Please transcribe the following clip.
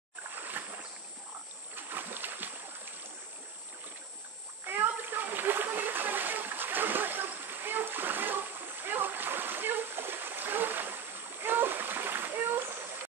Ew, ew, ew, ew, ew, ew, ew, ew.